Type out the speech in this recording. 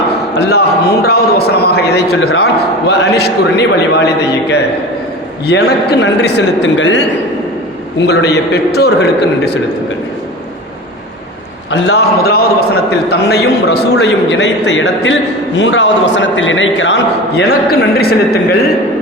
அல்லாஹ் மூன்றாவது வசனமாக இதை சொல்லுகிறான், வ அனிஷ்குர்னி வலிவாலிதைக்க, எனக்கு நன்றி செலுத்துங்கள், உங்களுடைய பெற்றோர்களுக்கு நன்றி செலுத்துங்கள். அல்லாஹ் முதலாவது வசனத்தில் தன்னையும் ரசூலையும் இணைத்த இடத்தில் மூன்றாவது வசனத்தில் இணைக்கிறான், எனக்கு நன்றி செலுத்துங்கள்,